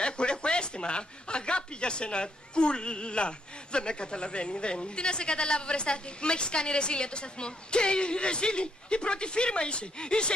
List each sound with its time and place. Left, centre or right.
0.0 s speech: left